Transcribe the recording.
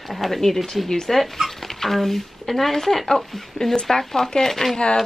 I haven't needed to use it. And that is it. Oh, in this back pocket I have